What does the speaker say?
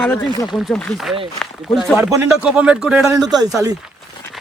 ఆలోచించిన కొంచెం ప్లీజ్. కొంచెం కడుపు నిండా కోపం పెట్టుకుంటే ఏడ నిండుతుంది చలి.